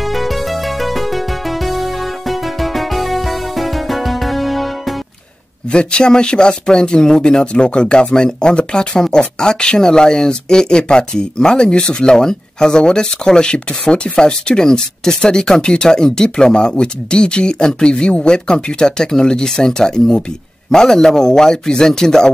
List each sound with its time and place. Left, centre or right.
0.0 s music: centre
5.7 s speech: centre